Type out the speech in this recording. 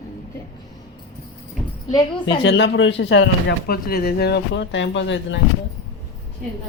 అంతే. లేకు. నీ చిన్నప్పుడు విశేషాలు ఏమైనా చెప్పొచ్చు కదా, టైం పాస్ అవుతుంది నాకు. చిన్న.